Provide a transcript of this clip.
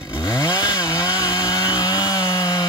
(no speech)